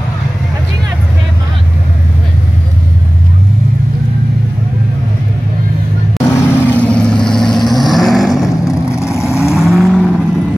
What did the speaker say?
I think that's Cam Martin.